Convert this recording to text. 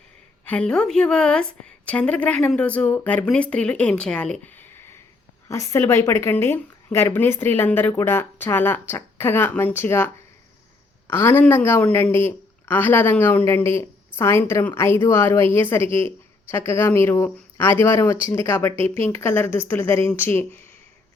Hello viewers, చంద్రగ్రహణం రోజు గర్భిణీ స్త్రీలు ఏం చేయాలి? అస్సలు భయపడకండి. గర్భిణీ స్త్రీలందరూ కూడా చాలా చక్కగా, మంచిగా, ఆనందంగా ఉండండి, ఆహ్లాదంగా ఉండండి. సాయంత్రం 5-6 అయ్యేసరికి చక్కగా మీరు ఆదివారం వచ్చింది కాబట్టి పింక్ కలర్ దుస్తులు ధరించి.